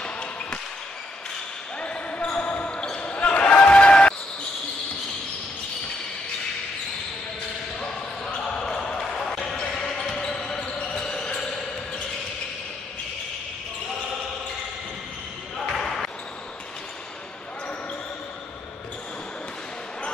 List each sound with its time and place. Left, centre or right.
0.0 s a sound: left
1.8 s basketball bounce: left
8.5 s basketball bounce: centre
15.8 s basketball bounce: centre